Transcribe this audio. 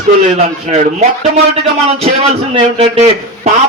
లేదంటున్నాడు. మొట్టమొదటిగా మనం చేయవలసింది ఏమిటంటే పాప.